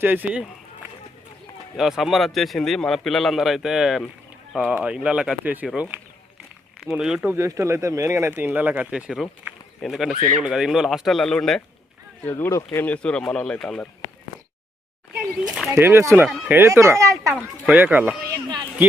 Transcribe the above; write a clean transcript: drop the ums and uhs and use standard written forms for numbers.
వచ్చేసి సమ్మర్ వచ్చేసింది. మన పిల్లలందరూ అయితే ఇళ్ళకి వచ్చేసిర్రు. మన యూట్యూబ్ చేసే వాళ్ళు అయితే మెయిన్గా అయితే ఇళ్ళకి వచ్చేసిర్రు, ఎందుకంటే సెలవులు కదా. ఇన్ని రోజులు హాస్టల్లో ఉండే. ఇక చూడు ఏం చేస్తుర్రు మన వాళ్ళు అయితే అందరు. ఏం చేస్తున్నారు? ఏం చేస్తుర్రా? పోయాకల్లా.